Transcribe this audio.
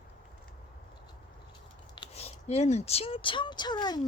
얘는 칭청철화인가?